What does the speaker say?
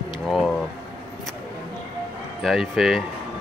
哦，等下一飞。